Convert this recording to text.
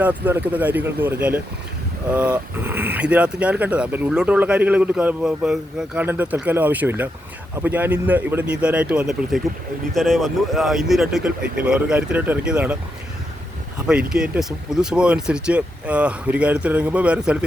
ഇതിനകത്ത് നടക്കുന്ന കാര്യങ്ങളെന്ന് പറഞ്ഞാൽ ഇതിനകത്ത് ഞാൻ കണ്ടതാണ്. അപ്പം ഉള്ളോട്ടുള്ള കാര്യങ്ങളെ കൊണ്ട് കാണേണ്ട തൽക്കാലം ആവശ്യമില്ല. അപ്പോൾ ഞാൻ ഇന്ന് ഇവിടെ നീന്താനായിട്ട് വന്നപ്പോഴത്തേക്കും നീന്താനായി വന്നു. ഇന്ന് രണ്ട് ഇന്ന് വേറൊരു കാര്യത്തിനായിട്ട് ഇറങ്ങിയതാണ്. അപ്പോൾ എനിക്ക് എന്റെ പൊതു സ്വഭാവം അനുസരിച്ച് ഒരു കാര്യത്തിൽ ഇറങ്ങുമ്പോൾ വേറെ സ്ഥലത്ത്.